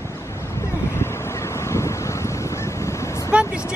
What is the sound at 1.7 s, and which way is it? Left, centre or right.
Wind, left.